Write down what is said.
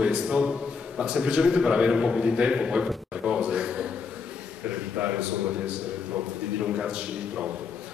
Questo, ma semplicemente per avere un po' più di tempo poi per le cose, ecco, per evitare insomma di essere troppo, di dilungarci troppo.